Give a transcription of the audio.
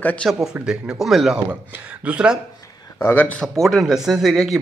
अच्छा प्रॉफिट देखने को मिल रहा होगा। दूसरा, अगर support and resistance area की